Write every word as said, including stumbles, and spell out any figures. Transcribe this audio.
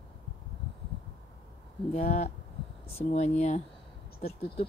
Enggak semuanya tertutup.